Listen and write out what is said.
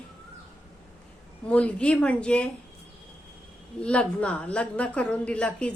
मुलगी म्हणजे लग्न, लग्न करून दिलं की.